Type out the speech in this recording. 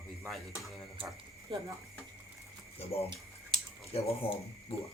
ลิ้นไม้คือกินกันนะครับ เกือบเนาะ เดี๋ยวบอง เดี๋ยวว่าหอมบัว